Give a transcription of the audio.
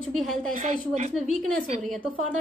भी हेल्थ ऐसा इशू है जिसमें वीकनेस हो रही है, तो फॉर the